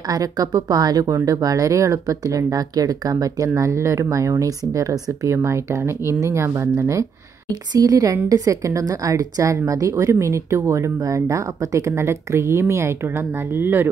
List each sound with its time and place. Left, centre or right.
0.1 s speech: right
5.3 s speech: right
7.7 s speech: right